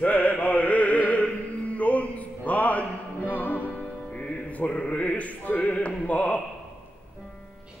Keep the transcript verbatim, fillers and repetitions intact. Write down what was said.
Scema e non sbaglia. E vorreste, ma.